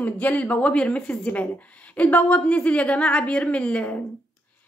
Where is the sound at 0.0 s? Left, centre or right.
Left.